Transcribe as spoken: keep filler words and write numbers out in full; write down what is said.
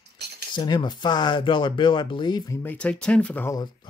Sent him a five dollar bill, I believe. He may take ten for the hol-